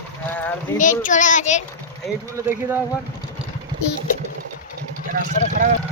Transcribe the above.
হ্যাঁ, আর নেট চলে গেছে। এইটগুলো দেখিয়ে দাও একবার। রাস্তাটা খারাপ।